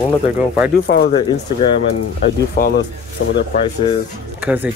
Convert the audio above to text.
I wonder what they're going for. I do follow their Instagram and I do follow some of their prices because they